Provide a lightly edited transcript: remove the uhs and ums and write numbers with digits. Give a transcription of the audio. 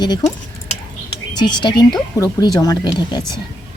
দেখুন, চিজটা কিন্তু পুরোপুরি জমাট বেঁধে গেছে।